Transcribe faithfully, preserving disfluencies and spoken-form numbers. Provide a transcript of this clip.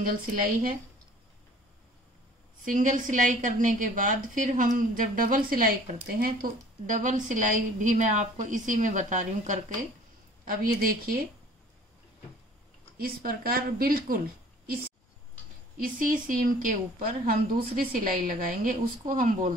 Single सिलाई है। Single सिलाई करने के बाद फिर हम जब डबल सिलाई करते हैं तो डबल सिलाई भी मैं आपको इसी में बता रही हूँ करके। अब ये देखिए इस प्रकार बिल्कुल इस इसी सीम के ऊपर हम दूसरी सिलाई लगाएंगे, उसको हम बोलते।